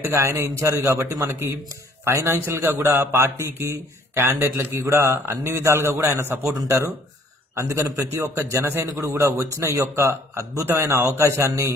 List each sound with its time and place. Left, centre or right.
0.1 s speech: right
2.2 s a man's voice: right
6.4 s speech: centre
7.5 s speech: right
10.7 s a man's voice: right
11.4 s speech: right